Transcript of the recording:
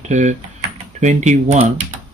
21.